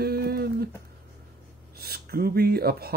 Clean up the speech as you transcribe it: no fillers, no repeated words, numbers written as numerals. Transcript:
Scooby